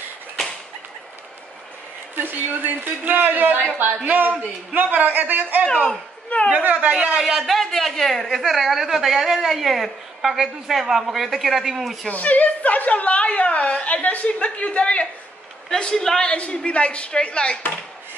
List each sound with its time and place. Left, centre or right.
2.1 s speech: right
4.1 s speech: right
5.7 s a man's voice: centre
6.5 s a woman's voice: right
7.2 s a woman's voice: centre
12.1 s a woman's voice: left
15.7 s a man's voice: centre
16.3 s a woman's voice: left